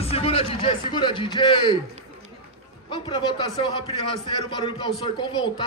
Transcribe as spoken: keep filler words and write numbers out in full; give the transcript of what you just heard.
Segura D J, segura D J. Vamos pra votação rápido e rasteiro, barulho pra um som com vontade.